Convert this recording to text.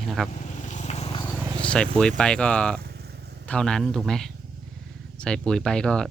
นะครับ ใส่ปุ๋ยไปก็ เท่านั้นถูกไหม ใส่ปุ๋ยไปก็